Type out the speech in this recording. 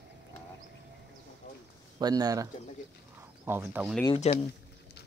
Benar. Oh, tahun lagi hujan.